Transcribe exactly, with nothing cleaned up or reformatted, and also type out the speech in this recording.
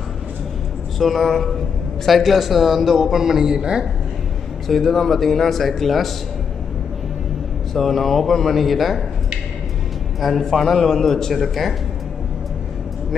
So நான் side class வந்து open பண்ணிக்கிட்டேன். ஸோ இதுதான் பார்த்தீங்கன்னா side class. So நான் ஓப்பன் பண்ணிக்கிட்டேன். அண்ட் ஃபனல் வந்து வச்சுருக்கேன்.